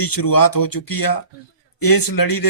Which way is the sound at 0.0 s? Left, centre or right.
Left.